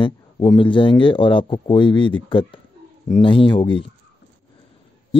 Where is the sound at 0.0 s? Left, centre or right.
Left.